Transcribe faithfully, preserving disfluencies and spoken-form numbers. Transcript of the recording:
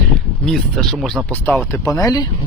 Місце, що можна поставити панелі.